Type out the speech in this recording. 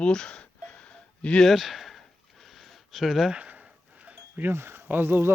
Bulur. Yer. Şöyle. Bugün fazla uzak.